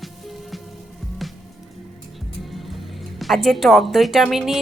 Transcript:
আর যে টক দইটা আমি নিয়ে